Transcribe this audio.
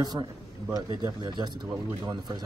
Different, but they definitely adjusted to what we were doing the first.